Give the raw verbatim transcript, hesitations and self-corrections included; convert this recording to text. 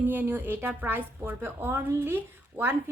নিয়ে নিও। এটার প্রাইস পড়বে অনলি ওয়ান।